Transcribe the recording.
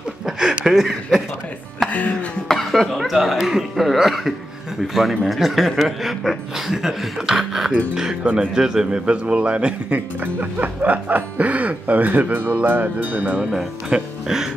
Don't die. Be funny, man. Kona just me Facebook line. I mean, Facebook line just in na.